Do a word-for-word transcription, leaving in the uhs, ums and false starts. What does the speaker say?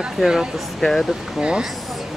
Here at the Sked, of course.